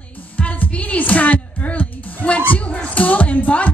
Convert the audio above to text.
Had its beaties kinda early. Went to her school and bought.